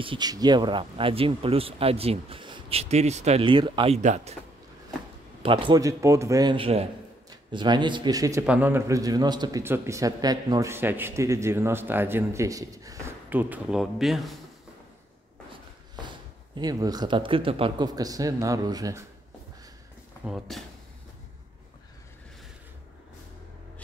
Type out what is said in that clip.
Евро. 1 плюс 1. 400 лир айдат. Подходит под ВНЖ. Звоните, пишите по номеру +90 555 064 91 10. Тут лобби. И выход. Открытая парковка снаружи. Вот.